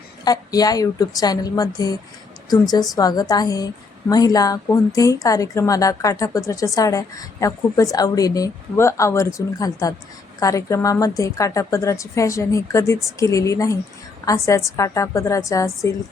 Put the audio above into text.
या यूट्यूब चॅनलमध्ये तुमचं स्वागत आहे. महिला कोणत्याही कार्यक्रमाला काठापदराच्या साड्या या खूपच आवडीने व आवर्जून घालतात. कार्यक्रमामध्ये काठापदराची फॅशन ही कधीच केलेली नाही. अशाच काठापदराच्या सिल्क.